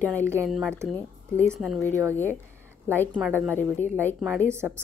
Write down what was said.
ವಿಡಿಯೋನ ಇಲ್ಲಿಗೆ ಎಂಡ್ ಮಾಡ್ತೀನಿ. ಪ್ಲೀಸ್ ನನ್ನ ವೀಡಿಯೋಗೆ ಲೈಕ್ ಮಾಡೋದು ಮರಿಬೇಡಿ, ಲೈಕ್ ಮಾಡಿ,.